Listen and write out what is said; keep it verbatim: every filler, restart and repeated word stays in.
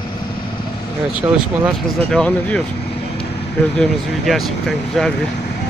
Evet, çalışmalar hızla devam ediyor. Gördüğümüz gibi gerçekten güzel bir